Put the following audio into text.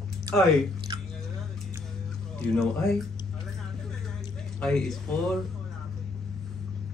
I. You know I? I is for.